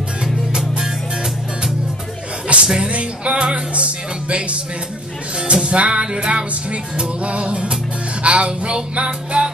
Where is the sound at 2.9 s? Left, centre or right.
Right.